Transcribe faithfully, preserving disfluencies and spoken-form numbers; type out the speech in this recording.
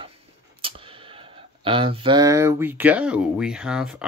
And there we go. We have